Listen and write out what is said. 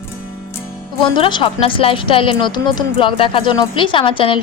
বন্ধুরা, স্বপ্নাস লাইফস্টাইলে নতুন নতুন ব্লগ দেখার জন্য প্লিজ আমার চ্যানেল।